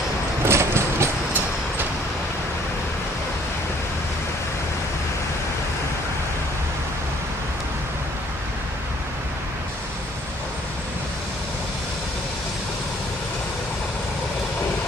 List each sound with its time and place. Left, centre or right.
0.5 s vehicle: right